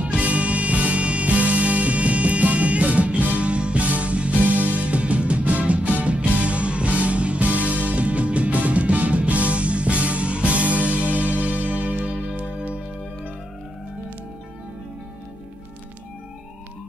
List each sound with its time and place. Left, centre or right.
0.0 s music: right